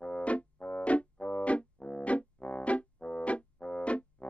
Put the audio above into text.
(no speech)